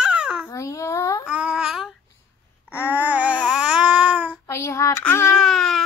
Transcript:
Oh, yeah? Are you happy?